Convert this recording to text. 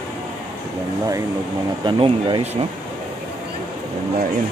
Lain og mga tanom, guys, no? Lain.